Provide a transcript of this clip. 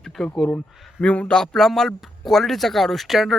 पिकं करून. मी म्हणतो आपला माल क्वालिटीचा काढू, स्टँडर्ड.